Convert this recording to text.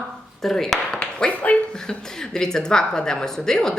три. Ой. Ой. Дивіться, два кладемо сюди, один.